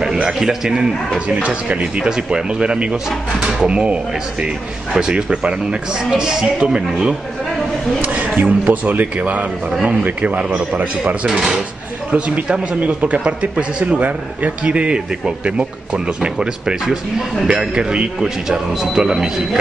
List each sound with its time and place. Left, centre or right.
0.3 s a man's voice: centre
8.0 s speech: right
11.2 s a man's voice: centre
12.1 s a man's voice: right